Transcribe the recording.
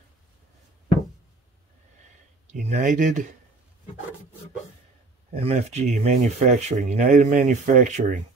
United MFG Manufacturing. United Manufacturing.